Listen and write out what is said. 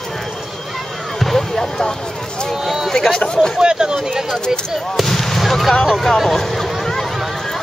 よくやった。手かした。ここやったのに。なんかめっちゃ。カーホカーホ。